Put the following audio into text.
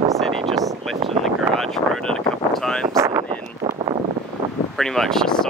Said he just left it in the garage, rode it a couple times, and then pretty much just